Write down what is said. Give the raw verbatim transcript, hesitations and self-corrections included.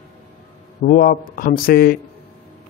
वो आप हमसे।